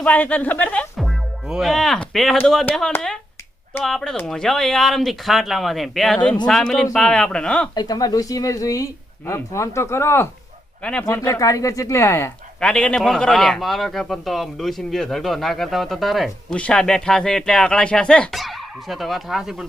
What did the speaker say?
પાસે તને ખબર છે? હોવે. પેહ દોવા બેહો ને તો આપણે તો મજા આવે આરામથી ખાટલામાં થઈને પેહ દોઈને સા મિલીને પાવે આપણે ને, હો. એ તમારા ડોશી મેં જોઈ. હવે ફોન તો કરો. કેટલે કને ફોન કરો? કારીગર કેટલે આયા? કારીગરને ફોન કરો લ્યા. હા, મારો કે પણ તો આમ ડોશીને બે ઝઘડો ના કરતા હોય તો તારે. ઉષા બેઠા છે એટલે આકળા છે. ઉષા તો વાત હાચી પણ.